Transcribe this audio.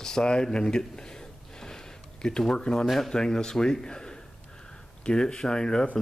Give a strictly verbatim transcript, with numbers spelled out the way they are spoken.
Aside and then get get to working on that thing this week. Get it shined up.